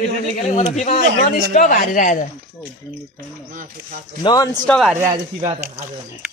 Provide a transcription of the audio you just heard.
म त FIFA non stop हारिरहेछ, non stop हारिरहेछ FIFA त आज।